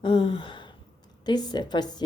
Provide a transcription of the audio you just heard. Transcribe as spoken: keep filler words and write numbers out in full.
Ти.